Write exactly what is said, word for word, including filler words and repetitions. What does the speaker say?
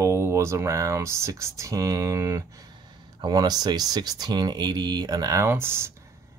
Gold was around sixteen, I wanna say sixteen eighty an ounce.